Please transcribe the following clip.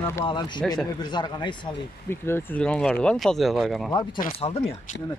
Bağlamış. Neyse. Benim öbür zarganayı salayım. 1 kilo 300 gram vardı. Var mı fazla zargana? Var, bir tane saldım ya. Mehmet.